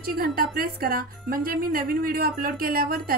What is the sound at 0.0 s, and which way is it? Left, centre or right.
Speech, right.